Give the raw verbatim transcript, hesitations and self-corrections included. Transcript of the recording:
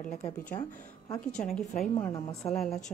ಕಡಲೆಕಾಯಿ ಬೀಜ ಹಾಕಿ ಚೆನ್ನಾಗಿ ಫ್ರೈ ಮಾಡೋಣ. ಮಸಾಲ ಎಲ್ಲ.